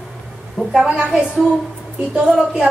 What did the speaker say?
Buscaban a Jesús y todo lo que